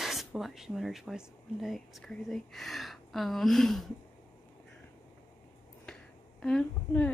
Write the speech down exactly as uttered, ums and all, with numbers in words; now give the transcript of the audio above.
Full Action Winner twice in one day. It was crazy. Um, I don't know.